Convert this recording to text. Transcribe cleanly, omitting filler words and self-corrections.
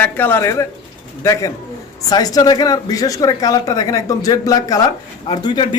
এক কালারের দেখেন সাইজটা দেখেন, আর বিশেষ করে কালারটা দেখেন একদম jet black colour. আর দুইটা।